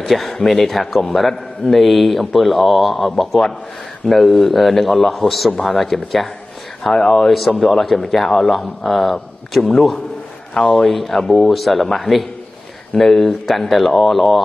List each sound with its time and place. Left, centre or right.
0.0 s a man's voice: centre